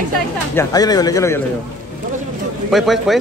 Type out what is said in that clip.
Ahí está, ahí está. Ya, ahí yo lo llevo, yo lo llevo, yo lo llevo. ¿Puedes?